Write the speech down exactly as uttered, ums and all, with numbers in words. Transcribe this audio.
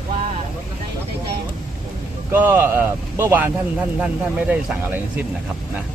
ว่าได้ได้แจ้ง ก็เมื่อวานท่านท่านท่านท่านไม่ได้สั่งอะไรทั้งสิ้นนะครับนะ